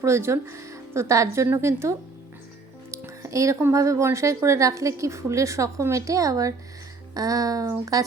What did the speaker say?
প্রয়োজন। তো তার জন্য কিন্তু এইরকমভাবে বনসাই করে রাখলে কি ফুলের শখও মেটে, আবার গাছ।